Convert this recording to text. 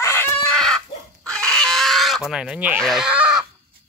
Con này nó nhẹ rồi.